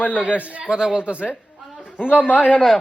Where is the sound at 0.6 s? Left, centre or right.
Right.